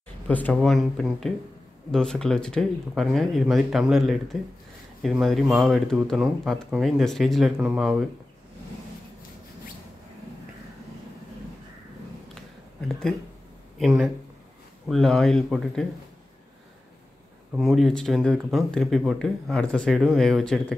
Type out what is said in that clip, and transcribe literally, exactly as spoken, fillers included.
இப்போ stove on பண்ணிவிட்டு தோசைக்கல்லை வச்சுட்டு இப்போ பாருங்கள், இது மாதிரி டம்ளரில் எடுத்து இது மாதிரி மாவை எடுத்து ஊற்றணும். பார்த்துக்கோங்க, இந்த ஸ்டேஜில் இருக்கணும் மாவு. அடுத்து எண்ணெய் உள்ள ஆயில் போட்டுட்டு இப்போ மூடி வச்சுட்டு வெந்ததுக்கப்புறம் திருப்பி போட்டு அடுத்த சைடும் வேக வச்சு எடுத்து.